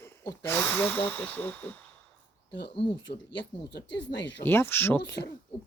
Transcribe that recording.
Оте зглядати, що то. То мусор, як мусор. Ти знаєш, що Я в шокі. мусор у